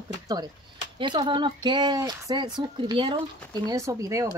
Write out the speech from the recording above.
Suscriptores. Esos son los que se suscribieron en esos videos.